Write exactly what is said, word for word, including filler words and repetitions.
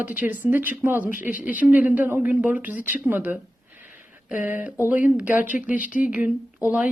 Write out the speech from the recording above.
İçerisinde çıkmazmış. Eş, eşimin elinden o gün barut izi çıkmadı. Ee, olayın gerçekleştiği gün olay